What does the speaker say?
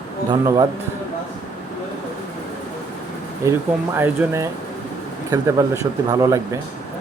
ধন্যবাদ। এরকম আয়োজনে খেলতে পারলে সত্যি ভালো লাগবে।